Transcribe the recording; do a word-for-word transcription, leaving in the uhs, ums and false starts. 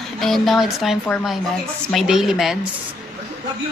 And now it's time for my meds, my daily meds.